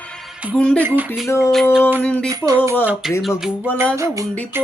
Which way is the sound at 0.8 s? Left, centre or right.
Right.